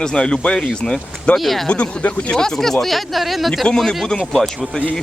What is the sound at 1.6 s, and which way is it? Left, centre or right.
Speech, left.